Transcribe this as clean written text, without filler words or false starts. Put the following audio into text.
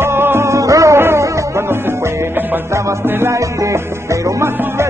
Cuando se fue me faltaba hasta el aire, pero más sus besos.